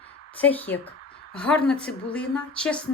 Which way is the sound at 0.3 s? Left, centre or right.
Centre.